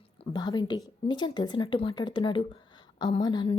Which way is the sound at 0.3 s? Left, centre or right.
Centre.